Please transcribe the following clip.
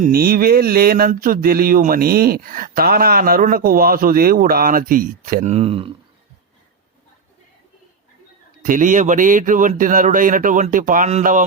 నీవే లేనంచు తెలియుమని తానా నరునకు వాసుదేవుడానతి ఇచ్చెన్. తెలియబడేటువంటి నరుడైనటువంటి పాండవ